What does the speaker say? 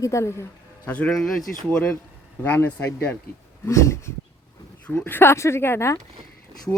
কিতা লইছো? শাশুড়ি লইছি শুয়ারের রানের সাইডটা আর কি, বুঝলেন? শাশুড়ি খায় না? শুয়ার।